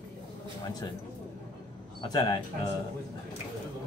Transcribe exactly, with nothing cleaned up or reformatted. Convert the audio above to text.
完成。啊，再来，呃。